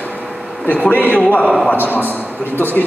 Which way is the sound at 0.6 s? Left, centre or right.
Left.